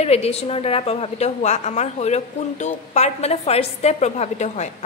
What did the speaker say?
ৰেডিয়েশ্যনৰ দ্বাৰা প্ৰভাৱিত হোৱা আমাৰ শৰীৰৰ কোনটো পাৰ্ট মানে ফাৰ্ষ্টে প্ৰভাৱিত হয়?